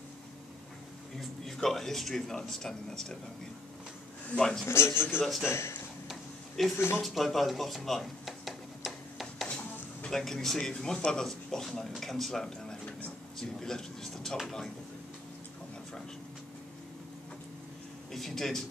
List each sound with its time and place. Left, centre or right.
1.4 s speech: centre
4.4 s speech: centre
4.6 s a man's voice: left
5.5 s speech: left
6.6 s speech: centre
7.0 s a sound: centre
10.1 s speech: centre
18.1 s speech: centre